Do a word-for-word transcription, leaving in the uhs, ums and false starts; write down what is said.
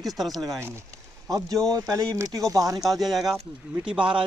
किस तरह से लगाएंगे। अब जो पहले ये मिट्टी को बाहर निकाल दिया जाएगा, मिट्टी बाहर आ।